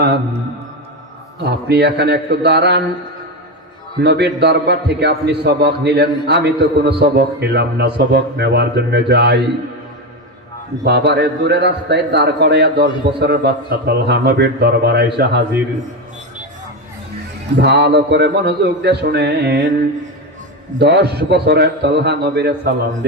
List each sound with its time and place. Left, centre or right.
1.5 s a man's voice: right
4.0 s a man's voice: right
10.8 s a man's voice: right
17.6 s a man's voice: right
20.7 s a man's voice: right